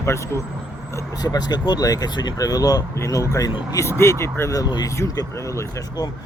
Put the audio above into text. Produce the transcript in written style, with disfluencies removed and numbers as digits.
Сепарське кодло, яке сьогодні привело війну в Україну. І з Петей привело, і з Юлькою привело, і з Ляшком.